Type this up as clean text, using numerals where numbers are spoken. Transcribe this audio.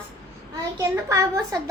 కింద పడిపోతుంది.